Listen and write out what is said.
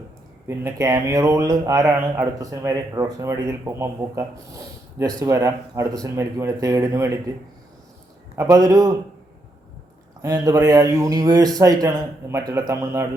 പിന്നെ ക്യാമിയോ റോളിൽ ആരാണ് അടുത്ത സിനിമയിൽ ഇൻട്രൊഡക്ഷന് വേണ്ടി ചിലപ്പോൾ മമ്മൂക്ക ജസ്റ്റ് വരാം അടുത്ത സിനിമയിലേക്ക് വേണ്ടി, തേർഡിന് വേണ്ടിയിട്ട്. അപ്പോൾ അതൊരു എന്താ പറയുക, യൂണിവേഴ്സായിട്ടാണ് മറ്റുള്ള തമിഴ്നാട്ടിൽ.